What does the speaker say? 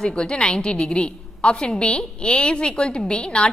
Equal to 90 degree. Option B, A is equal to B not.